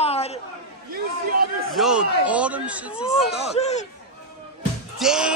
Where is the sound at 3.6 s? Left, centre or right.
Left.